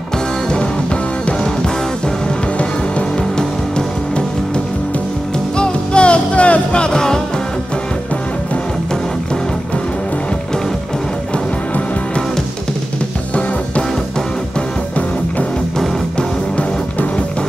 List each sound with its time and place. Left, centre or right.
3.0 s music: left
5.6 s music: left